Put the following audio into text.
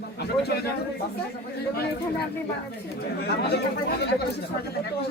ওইটা করা হচ্ছে স্যার। এবং এখানে আপনি বাংলাদেশের যে।